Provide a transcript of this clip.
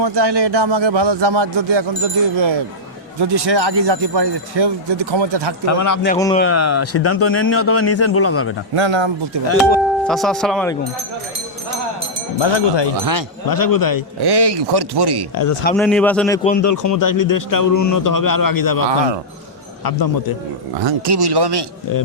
তাহলে এটা আমাকে ভালো। জামাত যদি এখন যদি সে আগে যেতে পারে, সে যদি ক্ষমতা থাকতে পারে। তার মানে আপনি এখন সিদ্ধান্ত নেননি অথবা নিয়েছেন বলা যাবে না। না না, আমি বলতে পারি। চাচা আসসালামু আলাইকুম, বাসা কোথায়? হ্যাঁ। বাসা কোথায়? এই খরিদপুরি। আচ্ছা, সামনে নির্বাচনে কোন দল ক্ষমতা আসলে দেশটা আরো উন্নত হবে, আরো আগে যাবে আপনার মতে? হ্যাঁ, কি বলবো আমি?